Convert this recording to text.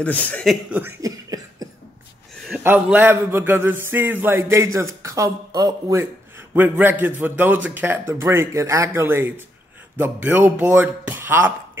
In a single year. I'm laughing because it seems like they just come up with records for Doja Cat to break and accolades. The Billboard Pop